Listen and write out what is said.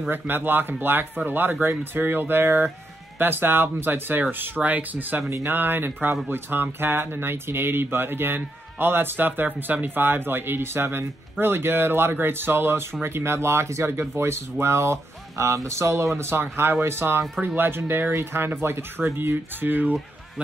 Rick Medlocke and Blackfoot, a lot of great material there. Best albums, I'd say, are Strikes in 79 and probably Tom Catton in 1980. But again, all that stuff there from 75 to like 87, really good. A lot of great solos from Rickey Medlocke. He's got a good voice as well. The solo in the song Highway Song, pretty legendary, kind of like a tribute to